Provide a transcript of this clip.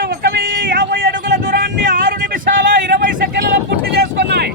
1050 అడుగుల దూరాన్ని 6 నిమిషాల 20 సెకండ్లలో పూర్తి చేసుకున్నాయి.